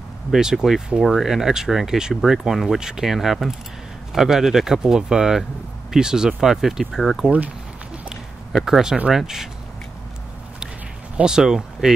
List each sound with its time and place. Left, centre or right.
0.3 s speech: centre
7.2 s speech: centre
8.5 s speech: centre
11.1 s speech: centre